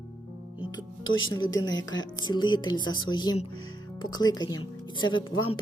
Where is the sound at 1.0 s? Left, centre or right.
Left.